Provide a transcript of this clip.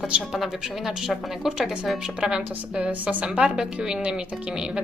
Szarpana wieprzowina czy szarpany kurczak. Ja sobie przyprawiam to sosem barbecue, innymi takimi.